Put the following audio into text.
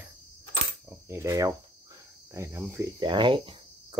Một dây đeo, tay nắm phía trái.